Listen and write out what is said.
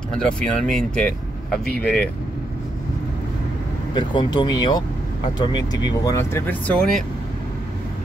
Andrò finalmente a vivere per conto mio. Attualmente vivo con altre persone.